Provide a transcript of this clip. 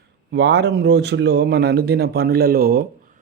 వారం రోజుల్లో మన అనుదిన పనులలో.